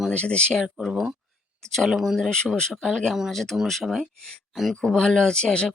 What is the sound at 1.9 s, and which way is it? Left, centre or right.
Speech, centre.